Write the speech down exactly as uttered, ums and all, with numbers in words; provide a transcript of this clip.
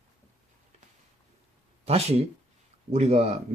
다시 우리가.